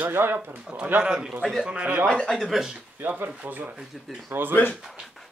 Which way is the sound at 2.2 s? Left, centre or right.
Centre.